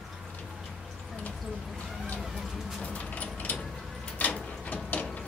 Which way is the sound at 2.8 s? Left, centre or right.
Left.